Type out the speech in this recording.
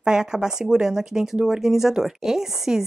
Vai acabar segurando aqui dentro do organizador. Esses